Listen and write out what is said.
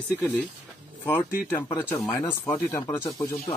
Basically 40 temperature, -40 temperature পর্যন্ত।